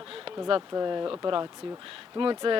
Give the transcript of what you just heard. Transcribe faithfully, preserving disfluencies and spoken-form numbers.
назад е, операцію. Тому це.